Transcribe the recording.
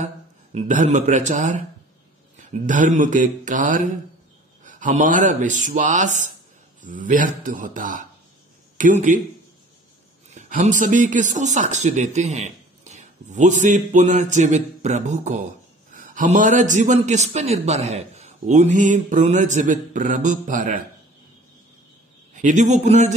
धर्म प्रचार, धर्म के कार्य, हमारा विश्वास व्यर्थ होता, क्योंकि हम सभी किसको साक्ष्य देते हैं? उसी पुनर्जीवित प्रभु को। हमारा जीवन किस पर निर्भर है? उन्हीं पुनर्जीवित प्रभु पर। यदि वो पुनर्जीवित